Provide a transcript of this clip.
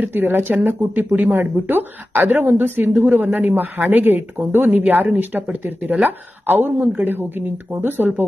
ಇರ್ತೀರಲ್ಲ, ಚೆನ್ನಾಗಿ ಕುಟ್ಟಿ ಪುಡಿ ಮಾಡಿಬಿಟ್ಟು ಅದರ ಒಂದು ಸಿಂಧೂರವನ್ನ ನಿಮ್ಮ ಹಣೆಗೆ ಇಟ್ಕೊಂಡು ನೀವು ಯಾರನ್ನ ಇಷ್ಟಪಡ್ತಿರ್ತೀರಲ್ಲ ಅವ್ರ ಮುಂದ್ಗಡೆ ಹೋಗಿ ನಿಂತ್ಕೊಂಡು ಸ್ವಲ್ಪ.